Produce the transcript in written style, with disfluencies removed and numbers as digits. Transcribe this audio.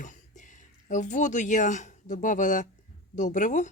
В воду я додала добриво.